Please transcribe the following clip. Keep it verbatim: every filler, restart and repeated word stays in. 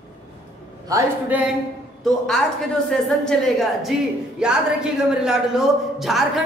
Hi student, तो आज का जो सेशन चलेगा जी, याद रखिएगा मेरे लाडलो, झारखंड।